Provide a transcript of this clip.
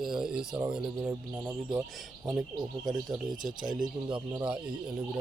এছাড়াও অ্যালোভেরার নানাবিধ অনেক উপকারিতা রয়েছে। চাইলেই কিন্তু আপনারা এই অ্যালোভেরা।